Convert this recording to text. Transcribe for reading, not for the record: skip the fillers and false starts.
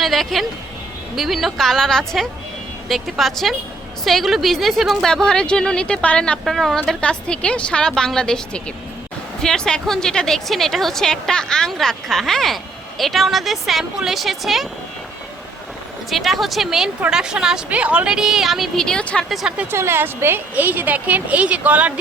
দেখেন বিভিন্ন কালার আছে, দেখতে পাচ্ছেন। সো এগুলো বিজনেস এবং ব্যবহারের জন্য নিতে পারেন আপনারা ওনাদের কাছ থেকে, সারা বাংলাদেশ থেকে। ভিউয়ার্স, এখন যেটা দেখছেন এটা হচ্ছে একটা আংরাখা। হ্যাঁ, এটা ওনাদের স্যাম্পল এসেছে, যেটা হচ্ছে মেইন প্রোডাকশন আসবে। অলরেডি আমি ভিডিও ছাড়তে ছাড়তে চলে আসবে। এই যে দেখেন, এই যে গলার।